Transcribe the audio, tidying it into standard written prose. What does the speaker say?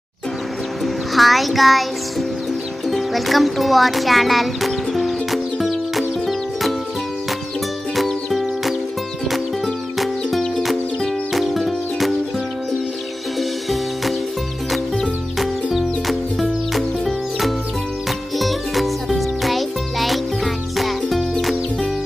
Hi guys, welcome to our channel. Please subscribe, like and share.